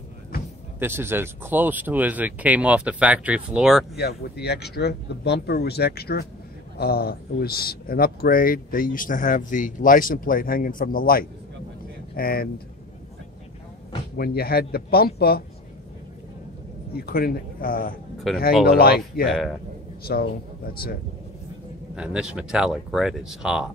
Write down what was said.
This is as close to as it came off the factory floor. Yeah, with the extra. The bumper was extra. It was an upgrade. They used to have the license plate hanging from the light. And when you had the bumper, you couldn't hang the light. Couldn't pull it off. Yeah. Yeah. So that's it. And this metallic red is hot.